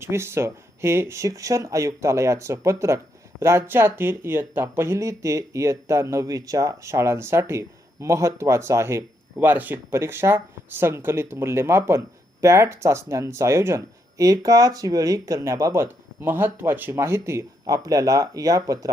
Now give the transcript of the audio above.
25 हे शिक्षण आयुक्तालयाचं पत्रक राज्यातील इयत्ता पहिली ते इयत्ता नववीच्या शाळांसाठी महत्त्वाचं आहे. वार्षिक परीक्षा, संकलित मूल्यमापन, पॅट चाचण्यांचं आयोजन एकाच वेळी करण्याबाबत महत्त्वाची माहिती आपल्याला या पत्रात.